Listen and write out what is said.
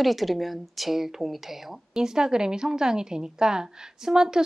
들으면 제일 도움이 돼요? 인스타그램이 성장이 되니까 스마트.